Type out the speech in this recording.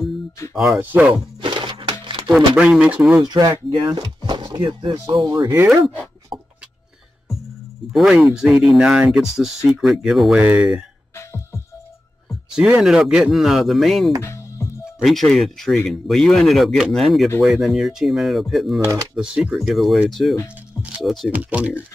All right, so before my brain makes me lose track again, let's get this over here. Braves 89 gets the secret giveaway. So you ended up getting the main, or you traded to Tregan, but you ended up getting the end giveaway, then your team ended up hitting the secret giveaway too. So that's even funnier.